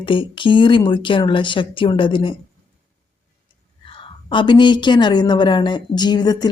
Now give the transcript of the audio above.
കീറി മുറിക്കാനുള്ള ശക്തിയുണ്ടതിന്. അഭിനയിക്കാൻ അറിയുന്നവരാണ് ജീവിതത്തിൽ.